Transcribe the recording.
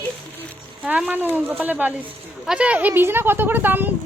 হ্যাঁ মানু, গোপালের বালিশ। আচ্ছা, এই বিছানা কত করে দাম?